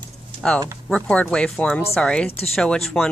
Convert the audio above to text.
Oh, record waveform, sorry, to show which one